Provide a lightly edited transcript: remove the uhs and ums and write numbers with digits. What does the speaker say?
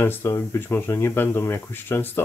Często, być może nie będą jakoś często.